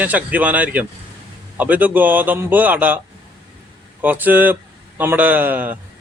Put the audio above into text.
ശക്തിമാനായിരിക്കും. അപ്പോൾ ഇത് ഗോതമ്പ് അട, കുറച്ച് നമ്മുടെ.